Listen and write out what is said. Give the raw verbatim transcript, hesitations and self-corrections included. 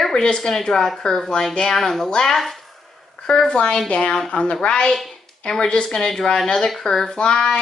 We're just gonna draw a curved line down on the left, curved line down on the right, and we're just gonna draw another curved line.